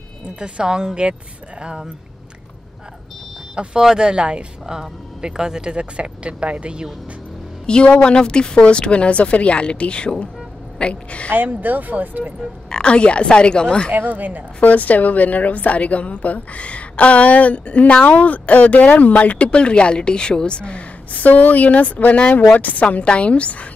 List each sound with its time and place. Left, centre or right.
0.4 s speech: right
3.8 s speech: centre
7.6 s speech: left
11.3 s speech: right
12.6 s speech: left
13.9 s speech: right
14.6 s a woman's voice: left